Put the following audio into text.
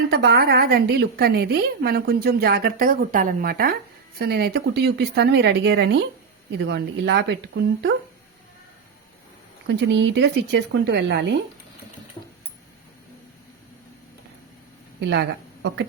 అంత బాగా రాదండి లుక్ అనేది, మనం కొంచెం జాగ్రత్తగా కుట్టాలన్నమాట. సో నేనైతే కుట్టి చూపిస్తాను, మీరు అడిగారని. ఇదిగోండి ఇలా పెట్టుకుంటూ కొంచెం నీట్గా స్టిచ్ చేసుకుంటూ వెళ్ళాలి. ఇలాగా. ఒకటి.